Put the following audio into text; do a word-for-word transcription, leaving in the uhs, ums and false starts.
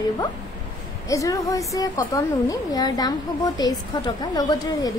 এইযোৰ হৈছে কটন নুনি, ইয়াৰ দাম হ'ব তেইছশ টকা, লগতে।